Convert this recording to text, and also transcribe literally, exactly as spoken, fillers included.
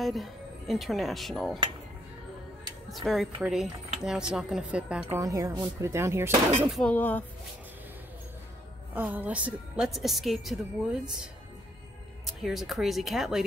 International. It's very pretty. Now it's not gonna fit back on here. I'm gonna put it down here so it doesn't fall off. Uh, let's, let's escape to the woods. Here's a crazy cat lady.